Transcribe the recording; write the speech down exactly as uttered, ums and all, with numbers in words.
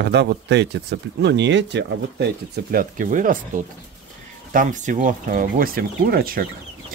Когда вот эти цыплятки, ну не эти, а вот эти цыплятки вырастут, там всего восемь курочек.